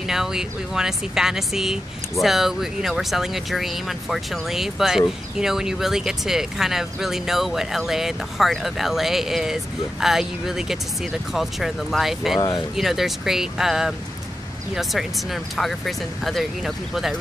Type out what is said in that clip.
We want to see fantasy. Right. So, you know, we're selling a dream, unfortunately. But, you know, when you really get to kind of really know what LA and the heart of LA is, you really get to see the culture and the life. And, you know, there's great, you know, certain cinematographers and other, you know, people that